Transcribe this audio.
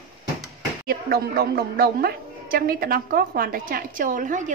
ដុំដុំដុំដុំណា។ ចឹងនេះទឹកដោះគោគ្រាន់តែចាក់ចូលហើយ។